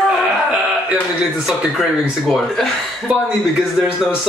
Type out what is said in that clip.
Jag fick lite socker cravings igår. Funny because there's no.